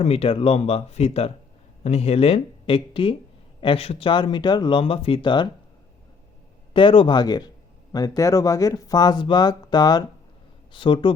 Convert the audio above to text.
Metre লম্বা ফিতার, মানে Helen একটি 104 মিটার লম্বা ফিতার 13 ভাগের, মানে 13 ভাগের 5 ভাগ তার ছোট।